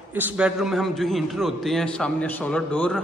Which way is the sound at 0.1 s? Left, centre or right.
Centre.